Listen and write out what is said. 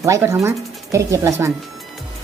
वाइको ठाउँमा फेरि के प्लस 1।